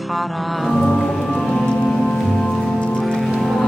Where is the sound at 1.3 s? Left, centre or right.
Centre.